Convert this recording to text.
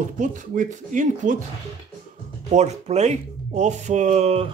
Output with input or play of